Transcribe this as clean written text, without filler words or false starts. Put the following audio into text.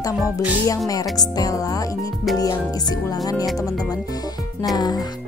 Kita mau beli yang merek Stella, ini beli yang isi ulangan ya teman-teman. Nah,